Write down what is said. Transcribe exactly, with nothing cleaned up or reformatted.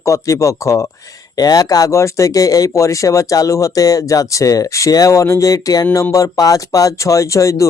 কর্তৃপক্ষ। এক আগস্ট থেকে এই পরিষেবা চালু হতে যাচ্ছে। সে অনুযায়ী ট্রেন নম্বর পাঁচ পাঁচ ছয় ছয় দুই।